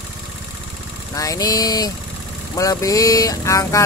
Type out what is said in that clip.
Nah, ini melebihi angka.